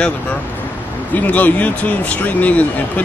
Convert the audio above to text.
Bro. You can go YouTube street niggas and put.